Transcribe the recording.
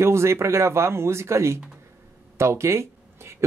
Eu usei para gravar a música ali. Tá ok?